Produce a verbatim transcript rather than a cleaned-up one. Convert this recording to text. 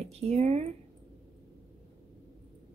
Here.